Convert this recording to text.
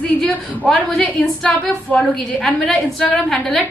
दीजिए और मुझे इंस्टा पे फॉलो कीजिए। एंड मेरा इंस्टाग्राम हैंडल है।